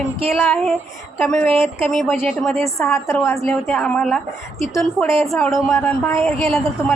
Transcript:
केला आहे. कमी वेळेत, कमी बजेटमध्ये. 6 तर वाजले होते आम्हाला. तिथून पुढे झाडू मारून बाहेर गेल्यानंतर तुम्हाला.